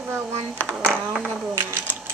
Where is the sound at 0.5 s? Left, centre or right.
Left.